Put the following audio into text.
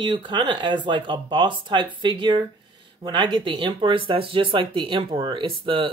You kind of as like a boss type figure. When I get the Empress, that's just like the Emperor. It's the